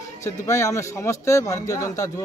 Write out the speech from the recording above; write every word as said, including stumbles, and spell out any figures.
ସେଥିପାଇଁ ଆମେ ସମସ୍ତେ ଭାରତୀୟ ଜନତା ଯୁବ।